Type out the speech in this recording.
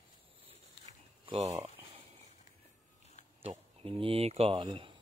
ก็ ดกอย่างนี้ก็